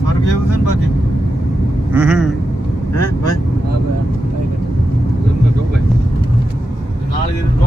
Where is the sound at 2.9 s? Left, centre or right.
Left.